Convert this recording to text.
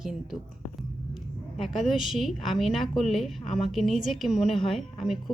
কিন্তু একাদশী আমি না করলে আমাকে নিজেকে মনে হয় আমি খুব।